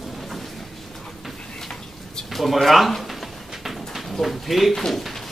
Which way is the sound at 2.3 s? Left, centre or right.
Centre.